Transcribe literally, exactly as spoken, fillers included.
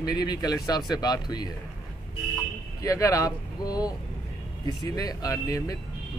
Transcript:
मेरी भी कलेक्टर साहब से बात हुई है कि अगर आपको किसी ने अनियमित।